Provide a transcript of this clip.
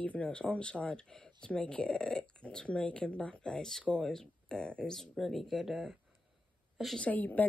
Even though it's onside, to make Mbappe score is really good. I should say.